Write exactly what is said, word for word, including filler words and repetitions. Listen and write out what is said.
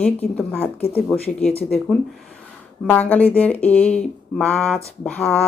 কিন্তু ভাত খেতে বসে গিয়েছে। দেখুন, বাঙালিদের এই মাছ ভাত।